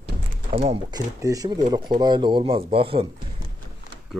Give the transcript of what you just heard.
Tamam, bu kilit değişimi de öyle kolayla olmaz. Bakın.